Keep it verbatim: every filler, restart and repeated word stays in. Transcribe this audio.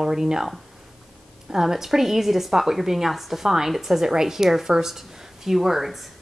Already know. Um, it's pretty easy to spot what you're being asked to find. It says it right here, first few words.